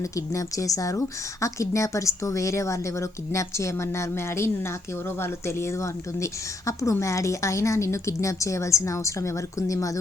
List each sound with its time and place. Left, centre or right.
0.0 s speech: left